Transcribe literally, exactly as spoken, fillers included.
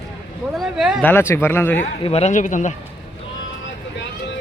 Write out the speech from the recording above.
దాలచ్చు బర్లను చూపి, ఈ బర్లను చూపిస్తుందా.